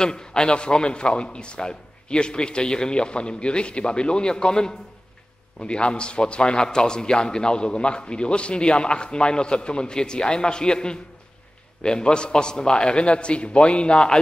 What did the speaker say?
Einer frommen Frau in Israel. Hier spricht der Jeremia von dem Gericht, die Babylonier kommen und die haben es vor 2500 Jahren genauso gemacht wie die Russen, die am 8. Mai 1945 einmarschierten. Wer im Osten war, erinnert sich, Wojna.